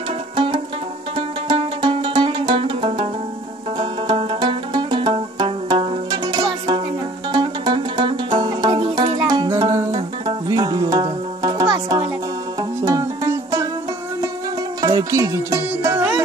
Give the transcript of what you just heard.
نه نه، ویډیو ده. دا کیږي چې.